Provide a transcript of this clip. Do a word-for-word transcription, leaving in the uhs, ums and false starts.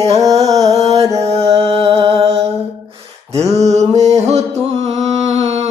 आना, दिल में हो तुम।